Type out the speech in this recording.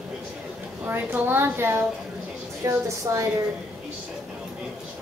Roy Polanco throw the slider.